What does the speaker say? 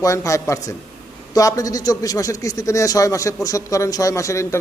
0.5%। তো আপনি যদি 24 মাসের কিস্তিতে নিয়ে 6 মাসে পরিশোধ করেন, 6 মাসের।